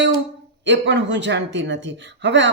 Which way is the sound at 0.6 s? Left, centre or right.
Right.